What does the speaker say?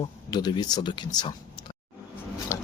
Додивіться до кінця. Так.